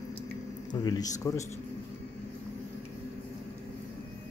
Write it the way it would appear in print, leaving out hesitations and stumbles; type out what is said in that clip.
Увеличь скорость.